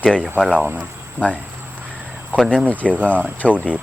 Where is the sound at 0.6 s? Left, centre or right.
Right.